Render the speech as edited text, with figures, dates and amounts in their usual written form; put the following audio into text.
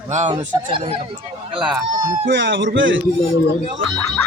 খেলা। কই ঘুরবে?